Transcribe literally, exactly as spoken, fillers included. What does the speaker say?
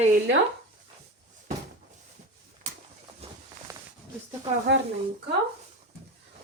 Ось така гарненька.